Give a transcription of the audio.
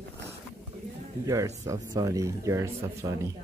You're so funny. You're so funny.